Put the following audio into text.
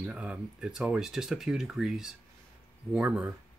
It's always just a few degrees warmer.